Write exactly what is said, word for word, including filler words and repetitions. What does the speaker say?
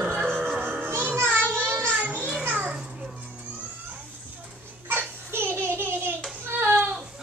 Nina, Nina, Nina.